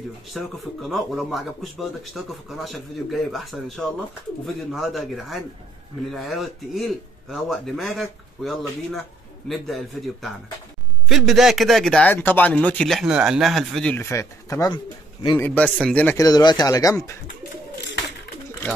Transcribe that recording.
اشتركوا في القناة، ولو ما عجبكوش برضك اشتركوا في القناة عشان الفيديو الجاي يبقى أحسن ان شاء الله. وفيديو النهارده يا جدعان من العيار التقيل، روق دماغك ويلا بينا نبدا الفيديو بتاعنا. في البداية كده يا جدعان، طبعا النوتي اللي إحنا نقلناها الفيديو اللي فات، تمام. ننقل بقى السندنه كده دلوقتي على جنب.